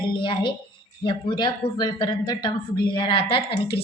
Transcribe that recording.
आहे. या पुऱ्या खूप वेळपर्यंत टम फुगलेल्या राहतात आणि.